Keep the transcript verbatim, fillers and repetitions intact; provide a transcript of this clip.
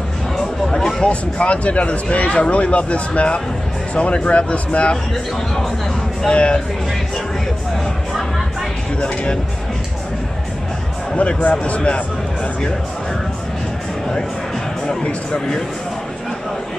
I can pull some content out of this page. I really love this map. So I'm gonna grab this map and do that again. I'm gonna grab this map out of here. All right. I'm gonna paste it over here.